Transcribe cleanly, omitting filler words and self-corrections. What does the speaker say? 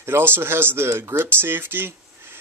It also has the grip safety.